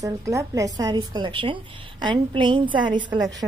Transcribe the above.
சில்கில் plus sarees collection and plain sarees collection.